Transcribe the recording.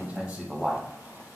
Intensity of the light.